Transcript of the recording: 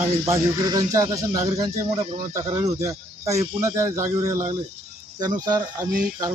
भाजी विक्रेत्यांच्या तसेच नागरिकांच्या मोठ्या प्रमाणात तक्रारी होत्या का हे पुन्हा त्या जागेवर यायला लागले. त्यानुसार आम्ही.